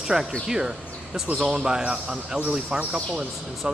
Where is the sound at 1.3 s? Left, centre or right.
Centre.